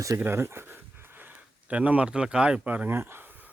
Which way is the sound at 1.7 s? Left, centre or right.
Centre.